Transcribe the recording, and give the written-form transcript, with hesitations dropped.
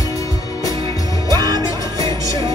Why did the future?